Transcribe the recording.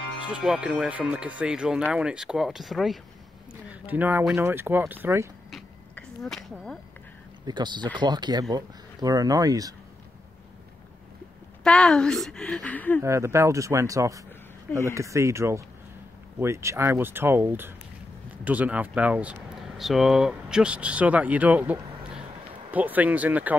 So just walking away from the cathedral now and it's 2:45. Do you know how we know it's 2:45? Because of the clock. Because there's a clock, yeah, but there were a noise. Bells! The bell just went off at the cathedral, which I was told doesn't have bells. So just so that you don't put things in the